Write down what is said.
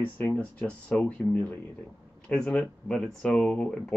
Is just so humiliating, isn't it? But it's so important.